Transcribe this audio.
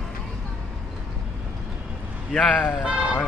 Yeah.